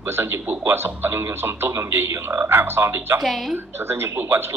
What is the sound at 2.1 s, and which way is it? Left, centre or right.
A man's voice, right.